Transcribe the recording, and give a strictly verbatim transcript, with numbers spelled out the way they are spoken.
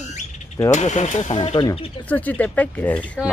¿De dónde son ustedes? San Antonio. Suchitepeques.